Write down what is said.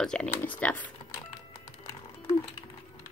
Your name and stuff.